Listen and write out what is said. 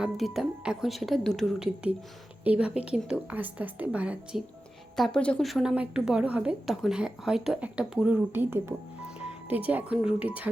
দিতাম, এখন সেটা দুটো রুটির দিই। এইভাবে কিন্তু আস্তে আস্তে বাড়াচ্ছি। তারপর যখন সোনামা একটু বড় হবে তখন হ্যাঁ হয়তো একটা পুরো রুটিই দেবো। তো এই যে এখন রুটির।